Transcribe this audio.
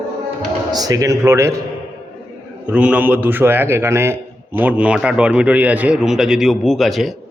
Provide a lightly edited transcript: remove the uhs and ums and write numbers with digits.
Second ফ্লোরের room number 201। এখানে মোট 9টা ডরমিটরি আছে। রুমটা যদিও বুক আছে।